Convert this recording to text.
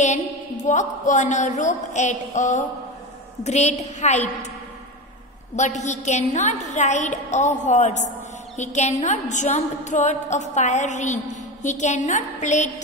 Can walk on a rope at a great height, but he cannot ride a horse. He cannot jump through a fire ring. He cannot play.